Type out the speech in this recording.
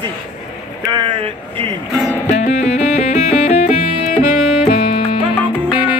Tres y.